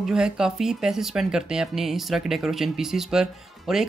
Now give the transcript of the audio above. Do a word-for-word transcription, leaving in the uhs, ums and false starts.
जो है काफ़ी पैसे स्पेंड करते हैं अपने इस तरह के डेकोरेशन पीसेस पर और एक।